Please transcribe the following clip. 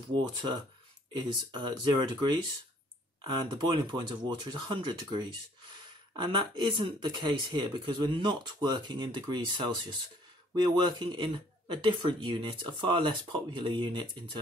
Water is 0 degrees and the boiling point of water is 100 degrees. And that isn't the case here because we're not working in degrees Celsius. We are working in a different unit, a far less popular unit in terms